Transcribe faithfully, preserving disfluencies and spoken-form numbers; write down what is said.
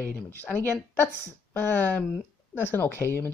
Images. And again, that's um, that's an okay image.